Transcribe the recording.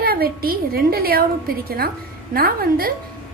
வெட்டி ரெண்டு லேயரும் பிரிக்கலாம். நான் வந்து